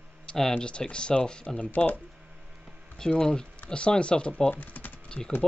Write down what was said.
And just take self and then bot. So we want to assign self.bot to equal